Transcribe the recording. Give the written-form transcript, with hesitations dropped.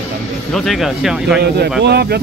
你说这个像一般用户，不过它比较。